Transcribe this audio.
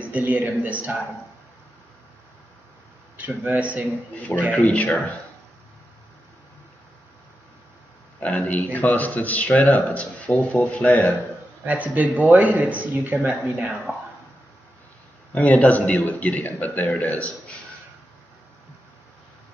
Delirium this time. Traversing for a creature. And he casts it straight up. It's a 4/4 flare. That's a big boy. Let's see you come at me now. I mean, it doesn't deal with Gideon, but there it is.